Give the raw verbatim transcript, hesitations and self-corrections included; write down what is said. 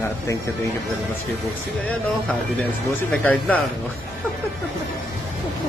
Thank you, thank you very much kay Bossing. Ayan oh, happy na si Bossing. May card na. Oh.